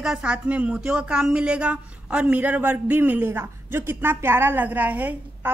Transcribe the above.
साथ में मोतियों का काम मिलेगा और मिरर वर्क भी मिलेगा, जो कितना प्यारा लग रहा है।